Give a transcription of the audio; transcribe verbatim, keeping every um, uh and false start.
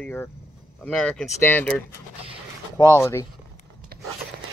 Your American standard quality.